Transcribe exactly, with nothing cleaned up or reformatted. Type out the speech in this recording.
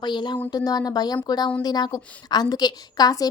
ఎలా ఉంటుందో అన్న భయం కూడా ఉంది నాకు. అందుకే కాసేపు.